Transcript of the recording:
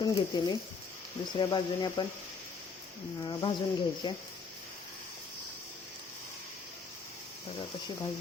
घेते मी. दुसऱ्या बाजूने आपण भाजून घ्यायचे. बघा कशी भाजली.